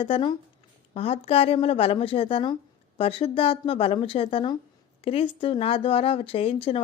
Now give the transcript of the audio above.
చేతను, మహత్కార్యముల బలము చేతను, పరిశుద్ధాత్మ బలము చేతను క్రీస్తు నా ద్వారా చేయించిన.